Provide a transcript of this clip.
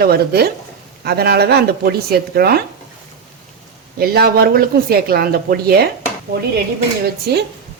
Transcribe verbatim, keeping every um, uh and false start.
வருது. அதனால தான் அந்த பொடி சேர்த்துக்கிறோம். எல்லா வறுவலுக்கும் சேர்க்கலாம் அந்த பொடியை. பொடி ரெடி பண்ணி வச்சு.